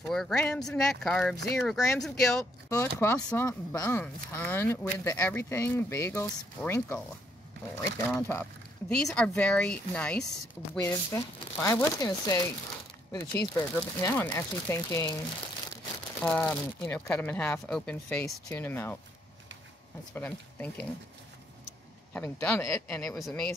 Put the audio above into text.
4 grams of net carbs, 0 grams of guilt. Full croissant buns, hun, with the everything bagel sprinkle right there on top. These are very nice with, I was going to say with a cheeseburger, but now I'm actually thinking, you know, cut them in half, open face, tuna melt. That's what I'm thinking. Having done it, and it was amazing.